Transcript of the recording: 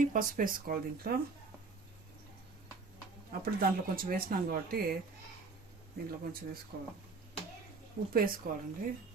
పసుపు వేసుకోవాలి దీంట్లో. అప్పుడు దాంట్లో కొంచెం వేసినాం కాబట్టి దీంట్లో కొంచెం వేసుకోవాలి. ఉప్పు వేసుకోవాలండి.